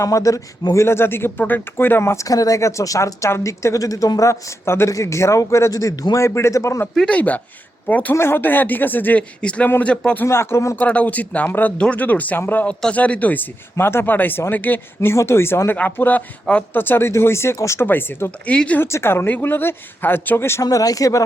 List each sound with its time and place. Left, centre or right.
0.0 s speech: left
6.1 s speech: left
6.9 s speech: centre
7.2 s speech: centre
8.1 s speech: left; by 9.6 s centre
9.6 s speech: left
9.9 s speech: centre
10.2 s speech: left
10.8 s speech: centre
15.1 s speech: left
18.5 s speech: centre
18.8 s speech: left
20.7 s speech: left